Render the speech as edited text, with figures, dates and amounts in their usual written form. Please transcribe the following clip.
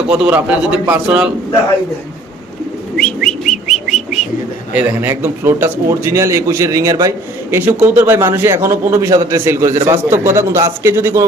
কত বড় আপনার যদি পার্সোনাল দেখাই দেন। এই দেখেন একদম floor touch original 21-এর ring এর ভাই। এইসব কবুতর ভাই মানুষে এখনো 15-20 হাজার টাকা সেল করেছে, বাস্তব কথা। কিন্তু আজকে যদি কোনো